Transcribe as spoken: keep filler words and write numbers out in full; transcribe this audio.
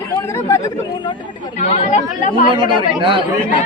மூணு தடவை பார்த்ததுக்கு மூணு நோட்டு மட்டும். மூணு நோட்டு வரைங்களா?